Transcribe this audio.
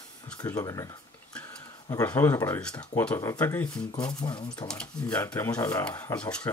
Es que es lo de menos. Acorazado separatista. 4 de ataque y 5, bueno, no está mal. Y ya tenemos a los